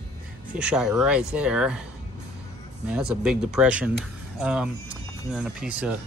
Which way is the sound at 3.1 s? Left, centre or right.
Centre.